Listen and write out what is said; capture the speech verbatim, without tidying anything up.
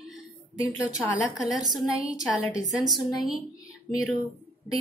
దీంట్లో చాలా కలర్స్ ఉన్నాయి, చాలా డిజైన్స్ ఉన్నాయి. మీరు.